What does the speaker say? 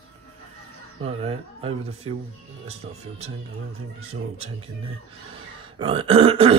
Like that, over the fuel. That's not a fuel tank, I don't think it's an oil tank in there. Right.